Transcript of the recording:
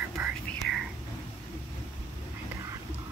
Bird feeder. My God.